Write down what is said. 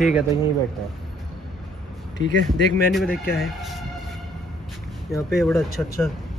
ठीक है, तो यहीं बैठते हैं। ठीक है, देख मेन्यू में देख क्या है यहाँ पे, बड़ा अच्छा अच्छा।